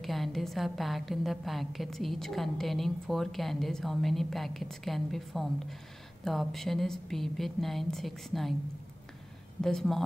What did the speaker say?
Candies are packed in the packets, each containing 4 candies. How many packets can be formed? The option is B bit 969. The small